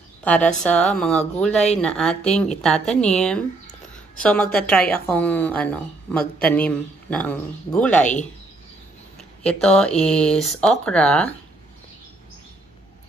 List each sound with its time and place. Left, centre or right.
0.2 s a woman's voice: centre
8.0 s speech: left
9.4 s speech: centre